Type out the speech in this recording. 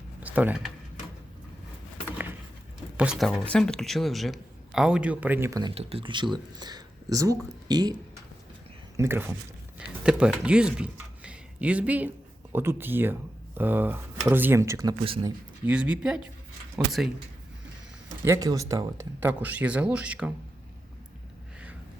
Вставляємо. Поставили. Це ми підключили вже аудіо передньої панель. Тут підключили звук і мікрофон. Тепер USB. USB, отут є роз'ємчик, написаний USB 5. Оцей. Як його ставити? Також є заглушечка.